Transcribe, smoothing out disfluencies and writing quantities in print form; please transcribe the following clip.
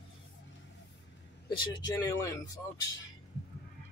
This is Jenny Lind, folks.